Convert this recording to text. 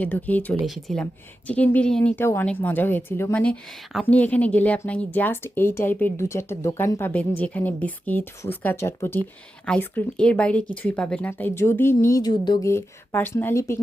সেদ্ধ খেয়েই চলে এসেছিলাম। চিকেন বিরিয়ানিটাও অনেক মজা হয়েছিল। মানে আপনি এখানে গেলে আপনি জাস্ট এই টাইপের দু চারটা দোকান পাবেন যেখানে বিস্কিট, ফুচকা, চটপটি, আইসক্রিম এর বাইরে কিছুই পাবেন না। তাই যদি নিজ উদ্যোগে পার্সোনালি।